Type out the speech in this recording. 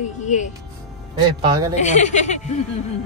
ये। ए पागल है क्या?